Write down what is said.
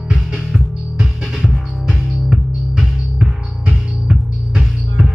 (no speech)